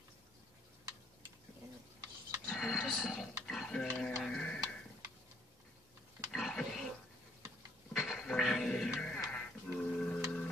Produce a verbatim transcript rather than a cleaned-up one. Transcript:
Yeah, just.